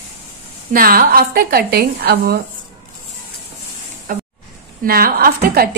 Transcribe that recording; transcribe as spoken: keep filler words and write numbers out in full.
Now after cutting our now after cutting.